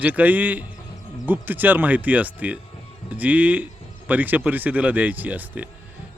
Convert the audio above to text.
जे काही गुप्तचर माहिती असते, जी परीक्षा परिषदेला द्यायची असते.